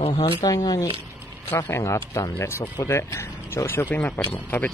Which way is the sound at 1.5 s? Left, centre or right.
Left.